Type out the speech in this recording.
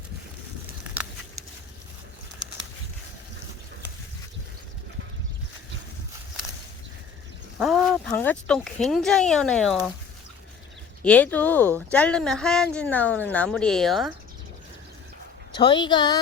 아, 방가지똥 굉장히 연해요. 얘도 자르면 하얀 진 나오는 나물이에요. 저희가.